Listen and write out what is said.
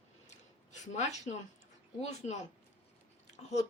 Смачно, вкусно.